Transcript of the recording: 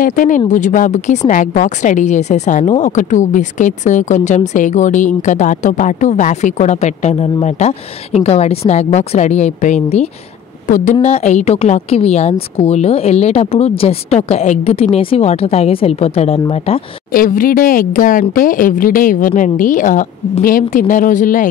అయితే నేను బుజ్జిబాబుకి snack box ready చేసేసాను. ఒక 2 బిస్కెట్స్, కొంచెం సేగోడి, ఇంకా దాంతో పాటు వాఫీ కూడా పెట్టాను అనమాట. ఇంకా వాడి snack box ready అయిపోయింది. పొద్దున్న 8 o'clockకి వియాన్ స్కూల్ వెళ్ళేటప్పుడు జస్ట్ ఒక ఎగ్ తినేసి వాటర్ తాగేసి వెళ్ళిపోతాడు అనమాట. ఎవ్రీడే ఎగ్ అంటే ఎవ్రీడే ఇవ్వనండి. మేము తిన్న రోజుల్లో.